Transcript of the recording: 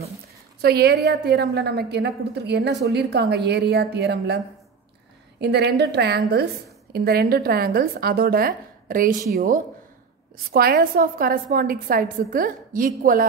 So area தியரமில் நமக்கு என்ன சொல்லியிருக்காங்க? ஏரியா தியரமில் இந்த ரெண்டு ட்ரையாங்கிள்ஸ் அதோட ratio squares of corresponding சைட்ஸுக்கு ஈக்குவலாக.